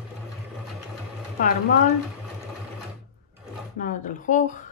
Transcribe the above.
Paar mal. Nadel hoch.